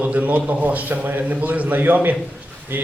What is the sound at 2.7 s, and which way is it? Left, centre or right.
Speech, right.